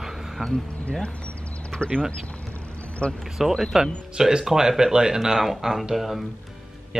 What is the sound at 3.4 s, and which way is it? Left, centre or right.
Speech, centre.